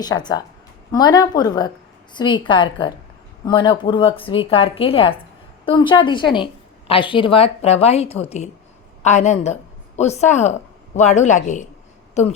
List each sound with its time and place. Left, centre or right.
0.0 s a woman's voice: centre